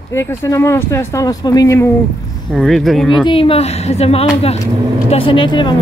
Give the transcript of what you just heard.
Rekla ste nam ono što ja stalno spominjem u videima za maloga, da se ne trebamo